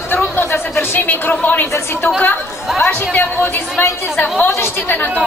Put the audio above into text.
Трудно да се държи микрофон и да си тука. Вашите аплодисменти за водещите на това.